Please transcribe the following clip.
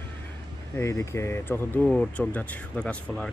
এইদিকে যত দূর চোখ যাচ্ছে শুধু গাছপালা আর।